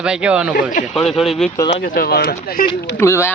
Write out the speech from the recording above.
ભાઈ, કેવો અનુભવ છે? થોડી થોડી બીક તો લાગે છે પણ. ભાઈ.